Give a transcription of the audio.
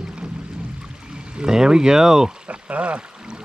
There we go.